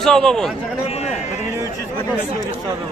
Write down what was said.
Savdo bo'ldi. 1 million 300, 1 million 400 savdo.